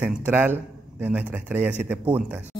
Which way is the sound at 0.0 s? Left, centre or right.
Centre.